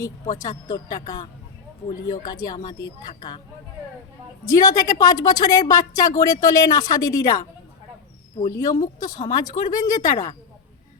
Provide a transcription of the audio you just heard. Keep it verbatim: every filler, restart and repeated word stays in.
পঁচাত্তর টাকা, পোলিও কাজে আমাদের থাকা। জিরো থেকে পাঁচ বছরের বাচ্চা গড়ে তোলেন আশা দিদিরা, পোলিও মুক্ত সমাজ করবেন যে তারা।